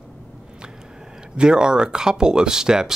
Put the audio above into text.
There are a couple of steps